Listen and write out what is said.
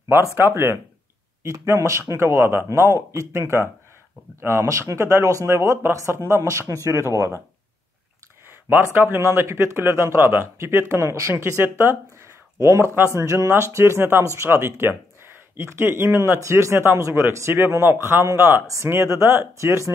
Барс капли ит пен мышықтыңкі болады. Мынау иттіңкі. Мышықтыңкі дәл осындай болады, бірақ сыртында мышықтың суреті болады. Барс капли мынандай пипеткалерден тұрады. Пипетканың ұшын кеседі да, омыртқасын, жүнін ашып, терісіне тамызып шығады итке. Итке именно терісіне тамызу керек, себебі мынау қанға сіңеді да, терісіне.